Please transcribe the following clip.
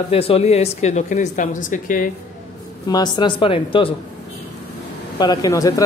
De solidez, que es lo que necesitamos, es que quede más transparentoso para que no se